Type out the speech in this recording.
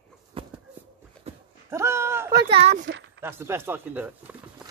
Ta-da! Well done. That's the best I can do it.